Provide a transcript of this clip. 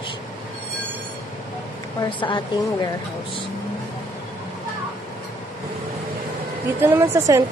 Or sa ating warehouse. Dito naman sa center.